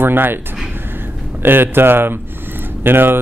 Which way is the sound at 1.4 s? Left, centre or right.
Right.